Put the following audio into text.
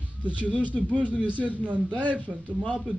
Të qëllosh të bësh ndonjë send në ndajfën, të më hapet.